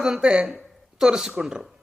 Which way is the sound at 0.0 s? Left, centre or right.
Centre.